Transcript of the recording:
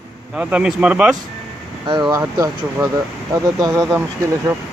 Tata Miss Marbas? أيوه، واحد تحت، شوف هذا تحت، هذا مشكلة، شوف.